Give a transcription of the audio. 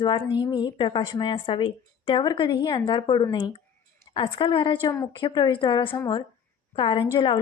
द्वार नेहमी प्रकाशमय असावे, त्यावर कधीही अंधार पडू नये. आजकाल घराच्या मुख्य प्रवेशद्वारासमोर कारंजे लावले.